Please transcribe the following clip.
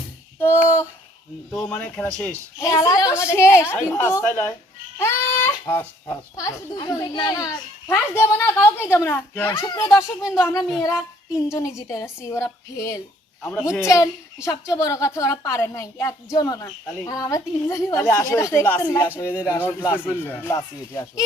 তো তো মানে খেলা শেষ। খেলা তো শেষ, কিন্তু ফার্স্ট তাই নয়? First first. না না, ফার্স্ট দেবো না, কাউকেই দেবো না। সুপ্রিয় দর্শক বিন্দু, আমরা মেয়েরা তিনজনই জিতে গেছি, ওরা ফেল। আমরা বুঝছেন, সবচেয়ে বড় কথা ওরা পারে নাই, একজনও না। আর আমরা তিনজনই পারছি, তাহলে আসো একটু লাসি, দেখছেন না? আসো এদের, আসো লাসি, লাসি এটি আসো।